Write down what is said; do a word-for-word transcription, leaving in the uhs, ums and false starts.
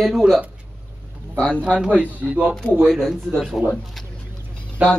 露了反贪会许多不为人知的丑闻，但。